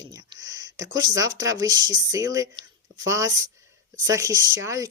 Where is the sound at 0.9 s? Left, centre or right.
Centre.